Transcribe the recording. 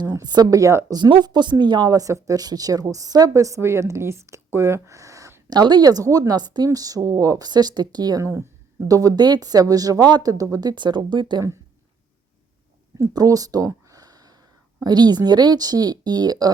Себе я знов посміялася, в першу чергу, з себе, своєю англійською. Але я згодна з тим, що все ж таки, ну, доведеться виживати, доведеться робити просто різні речі. І